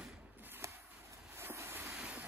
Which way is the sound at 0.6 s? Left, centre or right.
Right.